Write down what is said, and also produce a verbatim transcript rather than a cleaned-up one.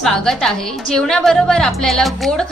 स्वागत आहे. जेवणाबरोबर आपल्याला गोड.